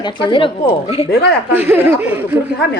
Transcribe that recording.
제대로 없고 내가 약간 이제 앞으로 좀 그렇게 하면.